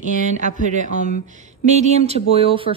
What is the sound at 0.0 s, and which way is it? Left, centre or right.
A woman's voice, centre.